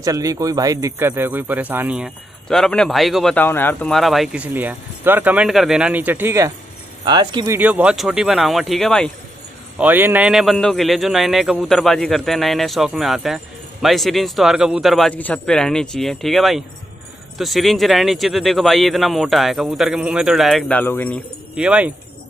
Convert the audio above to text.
चल रही, कोई भाई दिक्कत है, कोई परेशानी है, तो यार अपने भाई को बताओ ना यार, तुम्हारा भाई किस लिए है, तो यार कमेंट कर देना नीचे, ठीक है। आज की वीडियो बहुत छोटी बनाऊंगा, ठीक है भाई। और ये नए नए बंदों के लिए जो नए नए कबूतरबाजी करते हैं, नए नए शौक में आते हैं भाई, सिरिंज तो हर कबूतरबाज की छत पे रहनी चाहिए, ठीक है भाई। तो सिरिंज रहनी चाहिए। तो देखो भाई ये इतना मोटा है, कबूतर के मुंह में तो डायरेक्ट डालोगे नहीं, ठीक है भाई।